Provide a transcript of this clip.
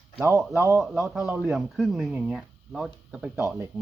แล้วถ้าเราเหลื่อมครึ่งหนึ่งอย่างเงี้ย เราจะไปเจาะเหล็ก